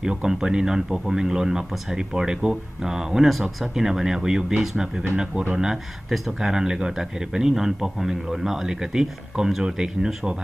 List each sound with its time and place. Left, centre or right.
0.0 s a man's voice: centre
6.1 s a man's voice: centre